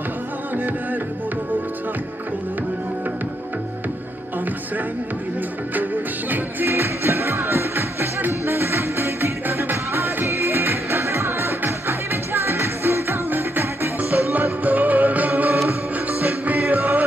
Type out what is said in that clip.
Bahaneler bul ortak olalım. Ama sen beni boş Yetti canıma, yaşarım ben senle, gir kanıma, gir kanıma. Hani bekarlık sultanlık derdi. Sola doğru seviyorum.